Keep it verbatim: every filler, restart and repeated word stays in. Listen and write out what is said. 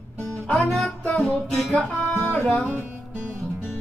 あなたの手から。